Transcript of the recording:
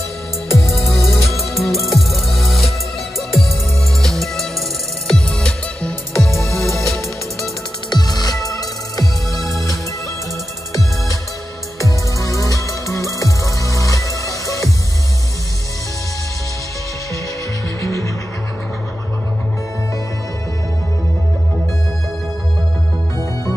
(no speech)